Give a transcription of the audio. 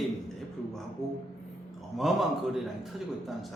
인데 불구하고 어마어마한 거래량이 터지고 있다는.